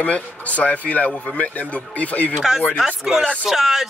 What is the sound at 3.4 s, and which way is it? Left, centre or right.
Speech, centre.